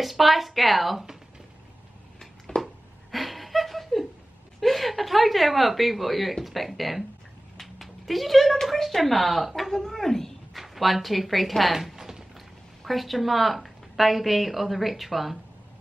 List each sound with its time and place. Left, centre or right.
0.0 s speech: centre
2.6 s a sound: centre
4.6 s speech: centre
7.5 s cat: centre
8.7 s speech: centre
10.5 s a woman's voice: centre
11.7 s a sound: centre
12.8 s speech: centre